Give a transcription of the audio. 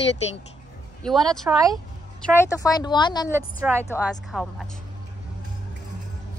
Do you think? You wanna try? Try to find one and let's try to ask how much.